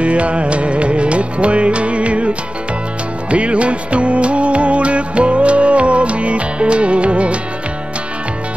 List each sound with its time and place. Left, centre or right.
0.0 s music: right